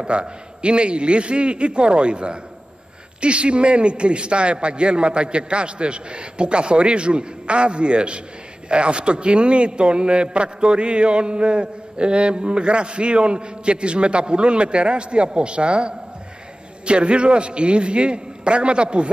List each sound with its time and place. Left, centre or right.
0.0 s a man's voice: right